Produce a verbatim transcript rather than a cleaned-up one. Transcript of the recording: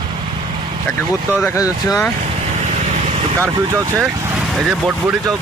একটা কুত্তাও দেখা যাচ্ছে না। তো কারফিউ চলছে, এই যে বটবডি চলছে।